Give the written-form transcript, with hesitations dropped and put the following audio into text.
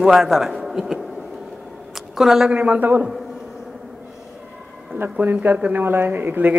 वो आता रहा है। कौन अल्लाह को नहीं मानता बोलो? अल्लाह कौन इनकार करने वाला है? एक लेके।